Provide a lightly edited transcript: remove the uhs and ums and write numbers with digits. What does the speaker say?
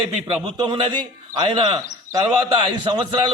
ప్రభుత్వం ఉన్నది. ఆయన తర్వాత 5 సంవత్సరాలు.